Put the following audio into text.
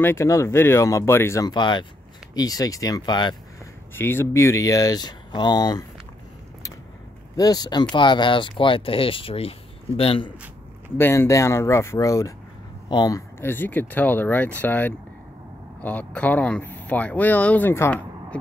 Make another video of my buddy's M5, E60 M5. She's a beauty, guys. This M5 has quite the history. Been down a rough road. As you could tell, the right side caught on fire. Well, it wasn't caught.